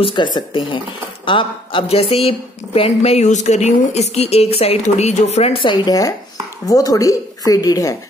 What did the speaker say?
Use कर सकते हैं आप। अब जैसे ये पैंट मैं यूज कर रही हूँ, इसकी एक साइड थोड़ी जो फ्रंट साइड है वो थोड़ी फेडेड है।